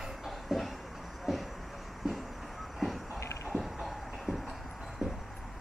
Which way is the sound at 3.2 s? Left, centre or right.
Left.